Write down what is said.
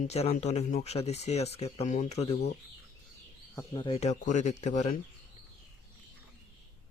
চালান তো অনেক নকশা দিচ্ছি, আজকে একটা মন্ত্র দেব, আপনারা এটা করে দেখতে পারেন।